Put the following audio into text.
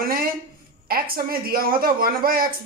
हमने x हमें दिया हुआ था 1/x।